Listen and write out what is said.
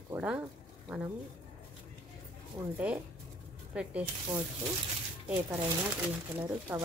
కూడా మనం ఉంటే పెట్టేసుకోవచ్చు. పేపర్ అయినా green colour cover.